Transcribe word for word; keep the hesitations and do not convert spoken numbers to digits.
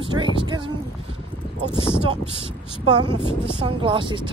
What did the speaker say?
Street to get some of the stops spun for the sunglasses.